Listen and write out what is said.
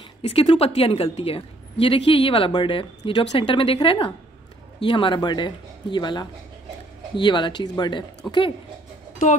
इसके थ्रू पत्तियां निकलती है। ये देखिए, ये वाला बर्ड है, ये जो आप सेंटर में देख रहे हैं ना, ये हमारा बर्ड है, ये वाला चीज़ बर्ड है। ओके, तो।